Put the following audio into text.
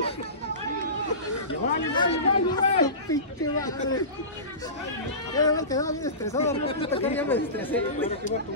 Pinche madre. Ya me quedaba bien estresado, no, puta que ya me estresé.